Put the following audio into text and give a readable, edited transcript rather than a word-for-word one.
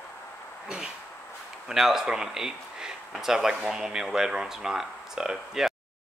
But now that's what I'm going to eat. And so I have like one more meal later on tonight. So yeah.